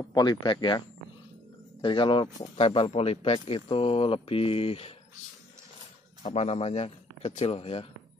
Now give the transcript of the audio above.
Polybag ya. Jadi kalau tempel polybag itu lebih apa namanya kecil ya.